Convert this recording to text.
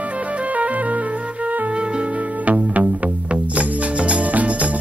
(no speech)